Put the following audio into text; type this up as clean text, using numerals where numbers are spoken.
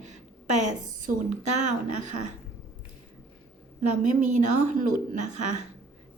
809 นะคะ เราไม่มีเนาะหลุดนะคะ